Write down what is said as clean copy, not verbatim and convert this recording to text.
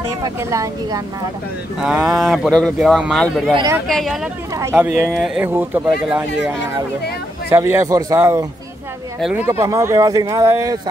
Para que la Angie ganara. Ah, por eso que lo tiraban mal, ¿verdad? Pero es que yo la tiraba. Está bien, es justo para que la Angie gane algo. Se había esforzado. Sí, se había. El único pasmado que va sin nada es